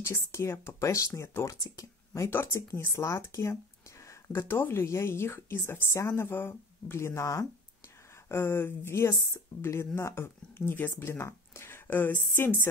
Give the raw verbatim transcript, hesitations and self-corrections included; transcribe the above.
Ппшные тортики. Мои тортики не сладкие. Готовлю я их из овсяного блина. Вес блина, не вес блина, семьдесят.